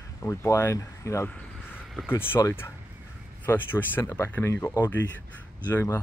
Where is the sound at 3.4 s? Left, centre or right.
Left.